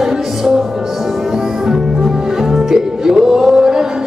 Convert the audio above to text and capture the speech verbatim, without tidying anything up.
Mis ojos que lloran.